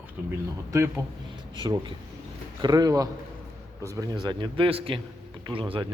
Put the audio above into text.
Автомобільного типу, широкі крила, розбірні задні диски, потужна задня.